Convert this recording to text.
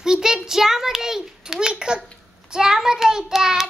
We did Jama Day. We cooked Jama Day, Dad.